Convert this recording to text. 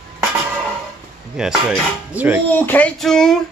Yeah, that's right. That's right. Ooh, K-Tune.